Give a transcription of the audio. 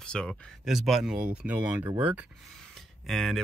So this button will no longer work, and it